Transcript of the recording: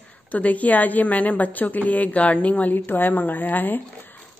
तो देखिए आज ये मैंने बच्चों के लिए एक गार्डनिंग वाली टॉय मंगाया है।